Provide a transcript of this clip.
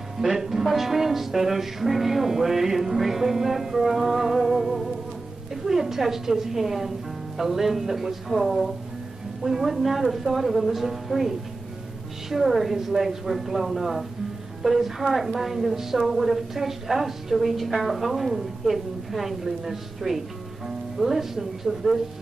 They'd touch me instead of shrinking away and wrinkling their brow. If we had touched his hand, a limb that was whole, we would not have thought of him as a freak. Sure, his legs were blown off, but his heart, mind, and soul would have touched us to reach our own hidden kindliness streak. Listen to this.